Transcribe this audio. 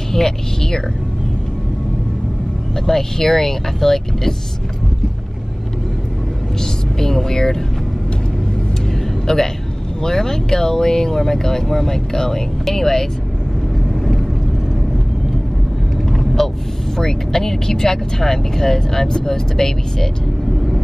Can't hear. Like my hearing, I feel like is just being weird. Okay, where am I going? Where am I going? Where am I going? Anyways. Oh, freak. I need to keep track of time because I'm supposed to babysit.